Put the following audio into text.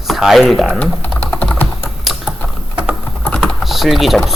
4일간 실기 접수.